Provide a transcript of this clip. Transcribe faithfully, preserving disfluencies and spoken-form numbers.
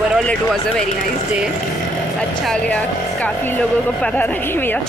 Overall it was a very nice day, अच्छा गया। काफ़ी लोगों को पता था कि मेरा।